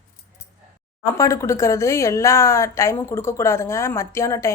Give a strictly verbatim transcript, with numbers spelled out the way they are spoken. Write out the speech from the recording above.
சாப்பாடு கொடுக்கறது எல்லா டைமும் கொடுக்கக்கூடாதுங்க. மத்தியான டைம்.